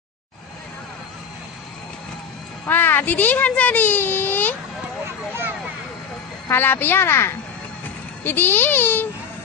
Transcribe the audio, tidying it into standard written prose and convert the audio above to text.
哇，弟弟看这里。好啦，不要啦，弟弟。